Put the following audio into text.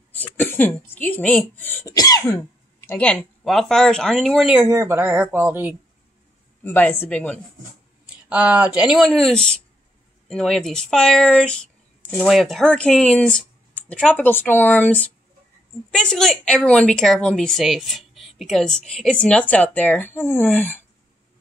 Excuse me. Again, wildfires aren't anywhere near here, but our air quality, but it's a big one. To anyone who's in the way of these fires, in the way of the hurricanes, the tropical storms, basically everyone be careful and be safe, because it's nuts out there.